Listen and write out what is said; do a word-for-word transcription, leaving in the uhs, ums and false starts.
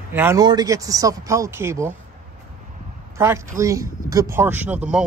Now, in order to get to the self-propelled cable, practically a good portion of the mower.